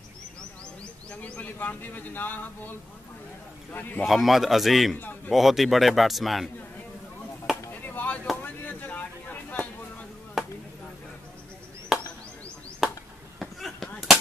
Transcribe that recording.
मोहम्मद अजीम, बहुत ही बड़े बैट्समैन।